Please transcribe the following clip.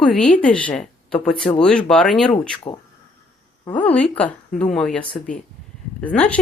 Увійдеш же, то поцілуєш барині ручку. Велика, думав я собі. Значить,